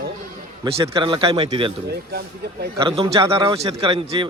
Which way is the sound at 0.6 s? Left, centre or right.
Centre.